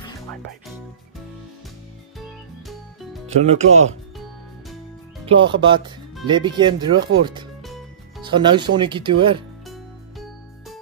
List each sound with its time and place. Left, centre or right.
2.1 s music: centre
3.3 s speech: centre
5.2 s speech: centre